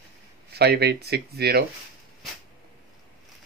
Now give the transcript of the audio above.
5860.